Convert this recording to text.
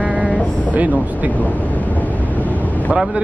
Ayun oh, stig oh. Marami na rin.